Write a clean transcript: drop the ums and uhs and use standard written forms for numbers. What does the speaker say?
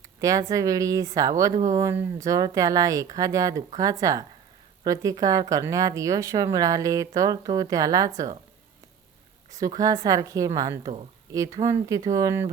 त्याचवेळी सावध होऊन जर त्याला एखाद्या दुःखाचा प्रतिकार करण्यात यश मिळाले तर तो त्यालाच सुखासारखे मानतो. येथून तिथून.